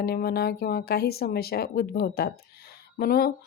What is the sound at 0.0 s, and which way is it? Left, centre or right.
Speech, left.